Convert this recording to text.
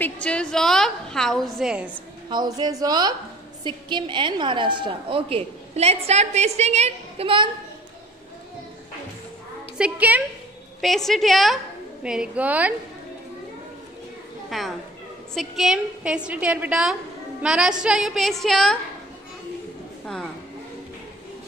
Pictures of houses. Houses of Sikkim and Maharashtra. Okay, let's start pasting it. Come on. Sikkim, paste it here. Very good. Haan. Sikkim, paste it here, beta. Maharashtra, you paste here. Haan.